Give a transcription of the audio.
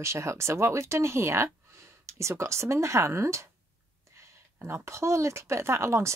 Crochet hook. So what we've done here is we've got some in the hand, and I'll pull a little bit of that along. So